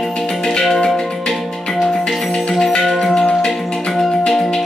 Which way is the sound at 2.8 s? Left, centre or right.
Centre.